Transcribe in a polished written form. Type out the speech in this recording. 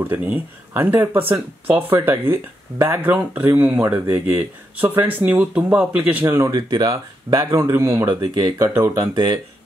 ಕೊಡ್ತೀನಿ 100% ಪರ್ಫೆಕ್ಟ್ ಆಗಿ background remove ಮಾಡೋದು ಹೇಗೆ. ಸೊ ಫ್ರೆಂಡ್ಸ್, ನೀವು ತುಂಬ ಅಪ್ಲಿಕೇಶನ್ ನೋಡಿರ್ತೀರಾ ಬ್ಯಾಕ್ಗ್ರೌಂಡ್ ರಿಮೂವ್ ಮಾಡೋದಕ್ಕೆ ಕಟ್ಔಟ್ ಅಂತೆ.